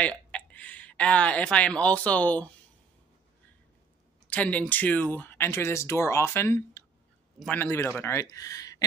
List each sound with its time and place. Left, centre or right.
0.0 s speech: centre
4.3 s speech: centre